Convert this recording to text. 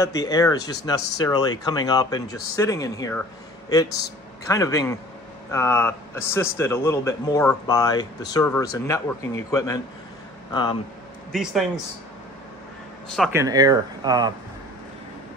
The air is just necessarily coming up and just sitting in here. It's kind of being assisted a little bit more by the servers and networking equipment. These things suck in air.